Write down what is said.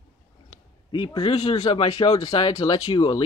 The producers of my show decided to let you